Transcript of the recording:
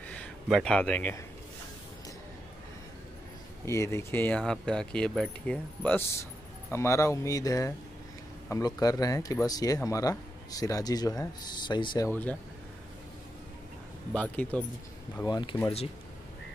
बैठा देंगे। ये देखिए यहाँ पे आके ये बैठी है। बस हमारा उम्मीद है, हम लोग कर रहे हैं कि बस ये हमारा सिराजी जो है सही से हो जाए, बाकी तो भगवान की मर्जी।